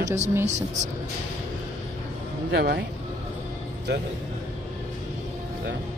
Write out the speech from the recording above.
Через месяц. Ну, давай. Да. Да.